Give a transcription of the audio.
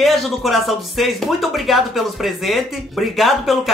Beijo no coração de vocês, muito obrigado pelos presentes, obrigado pelo carinho.